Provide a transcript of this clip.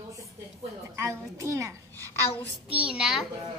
Agustina. Agustina.